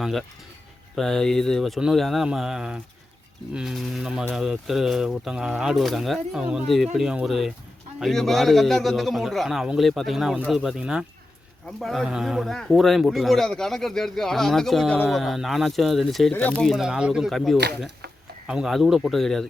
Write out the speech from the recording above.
நாங்கள் இப்போ இது சொன்னது யாருன்னா நம்ம நம்ம தெரு ஒருத்தவங்க ஆடு வளர்க்காங்க. அவங்க வந்து எப்படியும் ஒரு 500 ஆடு இப்படி வளர்ப்பாங்க. ஆனால் அவங்களே பார்த்தீங்கன்னா வந்து பார்த்தீங்கன்னா கூரையும் போட்டுருக்காங்க. நம்மனாச்சும் நானாச்சும் ரெண்டு சைடு கம்பி, இந்த நாலு பக்கம் கம்பி ஓட்டிருக்கேன். அவங்க அது கூட போட்டது கிடையாது.